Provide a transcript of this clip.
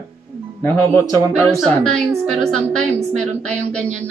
Now how about sa 1,000? Pero sometimes, meron tayong ganyan.